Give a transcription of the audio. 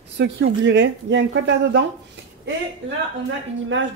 Ceux qui oublieraient, il y a un code là-dedans. Et là, on a une image.